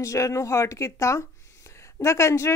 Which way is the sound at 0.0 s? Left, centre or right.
Left.